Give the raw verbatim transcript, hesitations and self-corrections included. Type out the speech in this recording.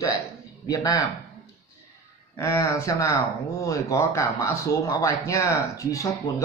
Tuệ Việt Nam. À, xem nào, ôi, có cả mã số mã vạch nhá, truy xuất nguồn gốc.